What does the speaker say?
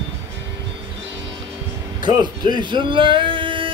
Cause Jason Lane.